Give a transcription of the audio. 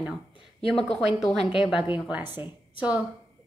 Yung magkukwentuhan kayo bago yung klase. So,